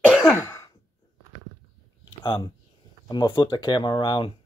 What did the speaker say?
I'm gonna flip the camera around.